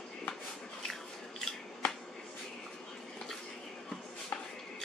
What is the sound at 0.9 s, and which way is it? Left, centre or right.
Biting, centre.